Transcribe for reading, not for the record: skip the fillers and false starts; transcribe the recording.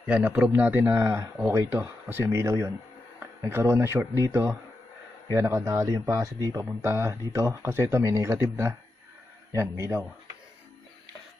Yan, na-prove natin na okay to kasi umilaw yun. Nagkaroon ng short dito, kaya nakadali yung positive papunta dito kasi ito may negative na. Yan, umilaw.